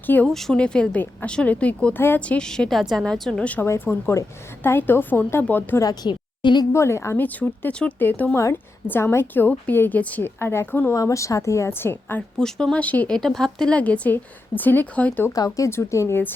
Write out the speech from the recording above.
কেউ শুনে ফেলবে। আসলে তুই কোথায় আছিস সেটা জানার জন্য সবাই ফোন করে, তাই তো ফোনটা বন্ধ রাখি। ঝিলিক বলে, আমি ছুটতে ছুটতে তোমার জামাইকেও পেয়ে গেছি, আর এখনও আমার সাথেই আছে। আর পুষ্পমাসি এটা ভাবতে লাগে যে ঝিলিক হয়তো কাউকে জুটিয়ে নিয়েছে।